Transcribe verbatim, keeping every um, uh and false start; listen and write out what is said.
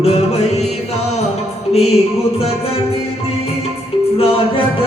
నీకు తగనిది రాజ.